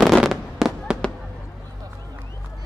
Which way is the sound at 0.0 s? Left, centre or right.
Centre.